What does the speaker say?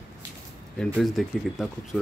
Entrance देखिए कितना खूबसूरत।